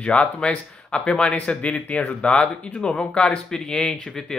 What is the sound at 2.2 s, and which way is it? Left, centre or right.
A man's voice, centre.